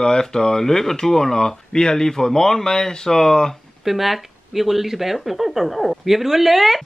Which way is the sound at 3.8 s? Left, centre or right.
Centre.